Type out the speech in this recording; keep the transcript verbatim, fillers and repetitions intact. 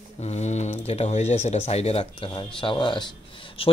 হুম, যেটা হয়ে যায় সেটা সাইডে রাখতে হয়, সাবাস।